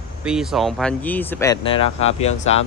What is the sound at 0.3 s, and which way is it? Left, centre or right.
Speech, centre.